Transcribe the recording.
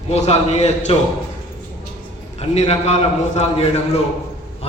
మోసాలు చేయొచ్చో అన్ని రకాల మోసాలు చేయడంలో.